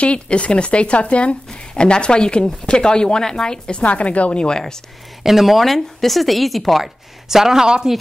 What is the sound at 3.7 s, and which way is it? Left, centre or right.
Speech, left.